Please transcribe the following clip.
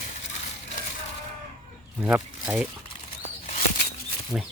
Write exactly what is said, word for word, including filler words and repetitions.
นะครับใส่